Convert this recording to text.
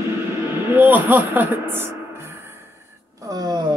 What?